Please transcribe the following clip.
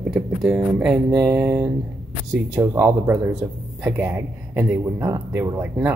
And then, so he chose all the brothers of Pagag, and they would not. They were like, no,